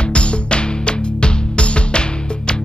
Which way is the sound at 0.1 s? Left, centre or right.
Left.